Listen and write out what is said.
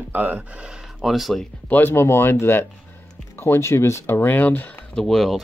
Honestly, blows my mind that coin tubers around the world.